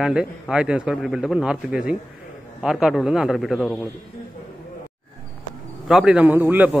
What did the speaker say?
Land 1500 square feet built up, north facing, Arcot ரோட்லேருந்து 100 metre தான் வரும் உங்களுக்கு. ப்ராப்பர்ட்டி நம்ம வந்து உள்ளே இப்போ.